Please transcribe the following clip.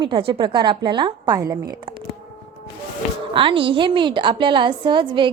मिठाचे प्रकार आपल्याला पाहायला मिळतात आणि हे मीठ आपल्याला सहज.